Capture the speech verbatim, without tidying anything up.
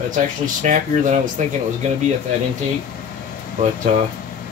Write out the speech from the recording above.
It's actually snappier than I was thinking it was gonna be at that intake. But uh,